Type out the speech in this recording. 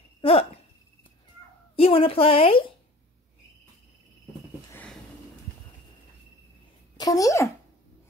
Look. You want to play? Come here.